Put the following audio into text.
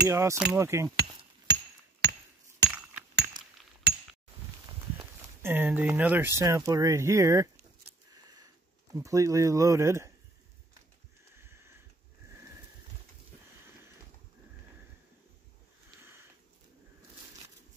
Awesome looking. And another sample right here, completely loaded.